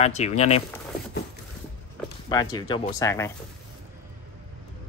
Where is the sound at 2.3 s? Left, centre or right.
Centre.